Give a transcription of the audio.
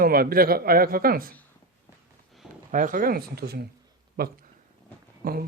Normal. Bir dakika, ayağa kalkar mısın? Ayağa kalkar mısın Tosun'um? Bak.